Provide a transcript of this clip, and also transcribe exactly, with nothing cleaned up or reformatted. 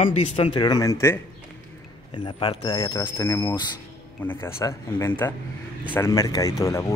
Han visto anteriormente, en la parte de ahí atrás tenemos una casa en venta. Está el mercadito de la